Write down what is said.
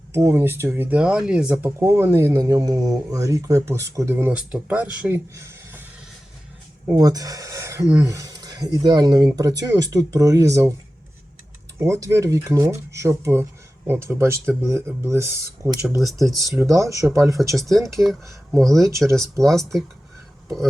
Повністю в ідеалі, запакований, на ньому рік випуску 91-й. От. Ідеально він працює. Ось тут прорізав отвір, вікно, щоб, от ви бачите, блискуче блистить слюда, щоб альфа-частинки могли через пластик.